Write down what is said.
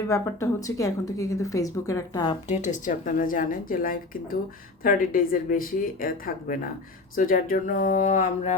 ব্যাপারটা হচ্ছে কি, এখন থেকে কিন্তু ফেসবুকের একটা আপডেট এসছে, আপনারা জানেন যে লাইভ কিন্তু 30 ডেজের বেশি থাকবে না। সো যার জন্য আমরা